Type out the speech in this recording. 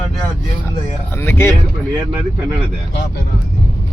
అందుకే ఏర్నది పెన్నది. పెన్నానది.